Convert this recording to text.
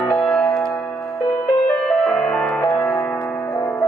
(no speech)